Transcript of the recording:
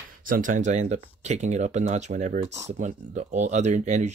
Sometimes I end up kicking it up a notch whenever it's when the all other energy.